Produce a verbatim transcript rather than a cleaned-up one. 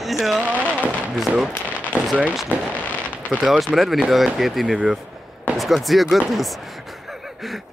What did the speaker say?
Ja. Wieso? Bist du so ängstlich? Vertraust du mir nicht, wenn ich da eine Rakete reinwirf? Das geht sehr gut aus.